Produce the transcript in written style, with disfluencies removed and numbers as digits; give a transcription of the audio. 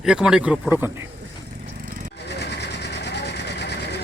اک minute, group photo کرنی۔